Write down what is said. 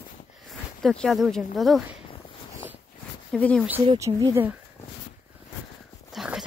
Dok ja dođem dodol. Vidimo u sljedećem videu. Tako da.